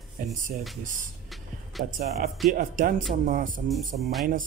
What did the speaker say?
and service. But I've done some minor